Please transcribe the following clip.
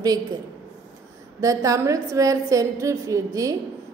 Big. The Tamils were sent to Fiji.